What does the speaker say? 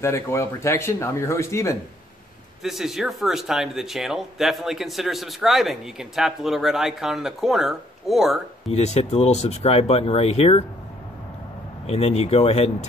Synthetic Oil Protection. I'm your host, Eben. If this is your first time to the channel, definitely consider subscribing. You can tap the little red icon in the corner, or you just hit the little subscribe button right here, and then you go ahead and